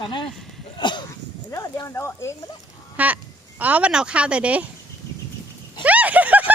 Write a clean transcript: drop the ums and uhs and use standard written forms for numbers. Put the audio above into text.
แล้วเดี๋ยวมันเอาเองมัน ฮะอ๋อมันเอาข้าวแต่เด้